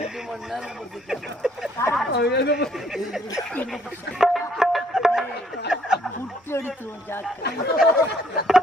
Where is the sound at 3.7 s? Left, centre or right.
Centre.